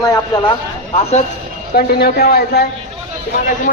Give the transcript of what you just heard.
नाही आपल्याला, असंच कंटिन्यू ठेवायचं आहे. मगाशी.